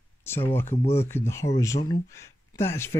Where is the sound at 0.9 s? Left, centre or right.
Centre.